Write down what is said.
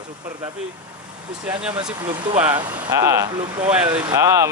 Super, tapi usianya masih belum tua, belum poel ini.